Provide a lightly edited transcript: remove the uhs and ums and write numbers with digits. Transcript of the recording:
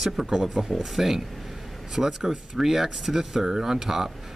Reciprocal of the whole thing. So let's go 3x to the third on top.